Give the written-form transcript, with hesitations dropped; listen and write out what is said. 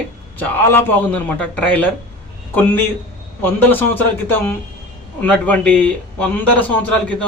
చాలా బాగుందన్నమాట ట్రైలర్. కొన్ని వందల సంవత్సరాల క్రితం ఉన్నటువంటి వందల సంవత్సరాల క్రితం.